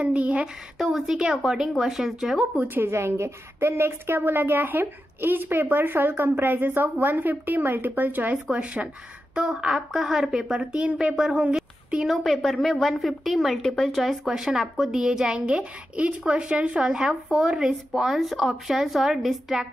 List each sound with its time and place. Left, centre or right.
0.0 s speech: right
0.7 s a woman's voice: centre
2.6 s a woman's voice: right
2.9 s a woman's voice: right
8.5 s a woman's voice: centre
12.1 s a woman's voice: centre